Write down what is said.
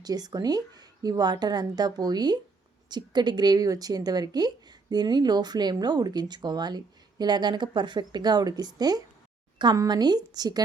చేసుకొని ఈ వాటర్ అంతా పోయి చిక్కటి గ్రేవీ వచ్చేంతవరకు దీనిని లో ఫ్లేమ్లో ఉడికించుకోవాలి. ఇలా కనుక పర్ఫెక్ట్గా ఉడికిస్తే కమ్మని చికెన్.